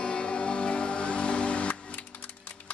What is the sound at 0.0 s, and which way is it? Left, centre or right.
Music, left.